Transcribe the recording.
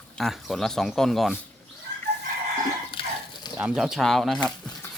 อ่ะคนละสองต้นก่อน ยามเช้าๆนะครับ